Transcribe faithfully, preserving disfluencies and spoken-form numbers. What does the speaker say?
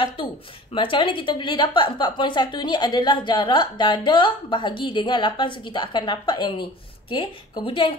Macam mana kita boleh dapat empat perpuluhan satu ni adalah jarak dada bahagi dengan lapan. So kita akan dapat yang ni. Okey, kemudian.